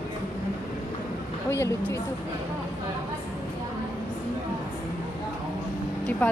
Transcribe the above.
Oh ya, lucu itu. Di.